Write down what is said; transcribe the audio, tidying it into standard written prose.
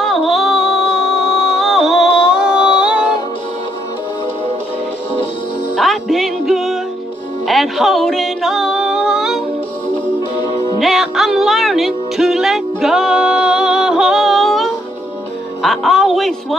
I've been good at holding on. Now I'm learning to let go. I always